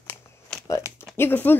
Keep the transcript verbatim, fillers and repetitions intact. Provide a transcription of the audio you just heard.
But you can food.